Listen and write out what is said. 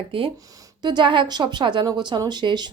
কি। তো যাই হোক, সব সাজানো গোছানো শেষ।